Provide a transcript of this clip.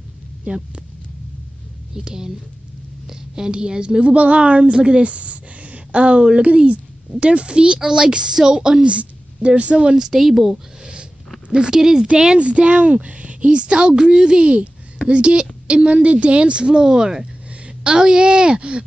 Yep. He can. And he has movable arms. Look at this. Oh, look at these. Their feet are like so they're so unstable. Let's get his dance down. He's so groovy. Let's get him on the dance floor. Oh yeah.